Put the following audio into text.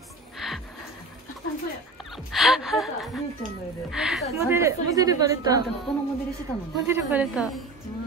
姉ちゃんがいる。モデルバレた。あんたここのモデルしてたのね。モデルバレた。